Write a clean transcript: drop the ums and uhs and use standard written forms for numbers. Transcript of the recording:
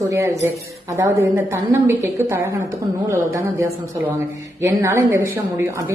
சூர்யா விஜய். அதாவது இந்த தன்னம்பிக்கைக்கு தலகணத்துக்கும் நூல் அளவு தாங்க வித்தியாசம் சொல்லுவாங்க. என்னால இந்த விஷயம் முடியும் அப்படின்னு.